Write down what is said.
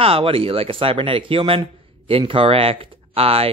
What are you, like a cybernetic human? Incorrect. I